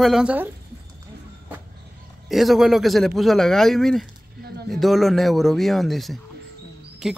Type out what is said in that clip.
Vamos a ver. Eso fue lo que se le puso a la Gaby, mire. Dolo Neurobión, dice.